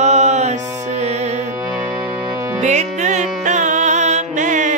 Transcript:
بن نامے۔